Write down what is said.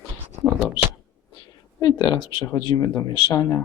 No dobrze. No i teraz przechodzimy do mieszania.